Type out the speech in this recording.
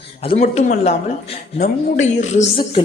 அது மட்டுமல்லாமல் நம்முடைய ரிஸ்க்.